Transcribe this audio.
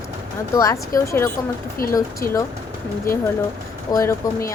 তো আজকেও সেরকম একটু ফিল হচ্ছিলো যে হলো ও এরকমই।